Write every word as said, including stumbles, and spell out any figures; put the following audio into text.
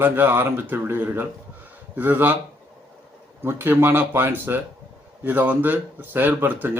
விளங்க ஆரம்பித்து விடுவீர்கள். இதுதான் முக்கியமான பாயிண்ட்ஸு. இதை வந்து செயல்படுத்துங்க.